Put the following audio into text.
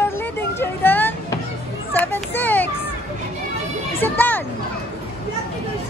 You're leading, Jaden. 7-6. Is it done?